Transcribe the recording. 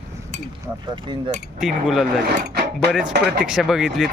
आता तीन झाले. तीन गुलाल झाले. बरेच प्रतीक्षा बघितली.